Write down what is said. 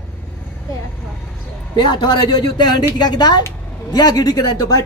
ᱯᱮ ᱟᱴᱷᱣᱟᱨ ᱦᱤᱡᱩᱜ ᱦᱤᱡᱩᱜ ᱛᱮ ᱦᱟᱺᱰᱤ ᱪᱤᱠᱟ ᱠᱮᱫᱟᱭ? ᱫᱮᱭᱟ ᱜᱤᱰᱤ ᱠᱮᱫᱟᱭ, ᱛᱚ ᱵᱟᱭ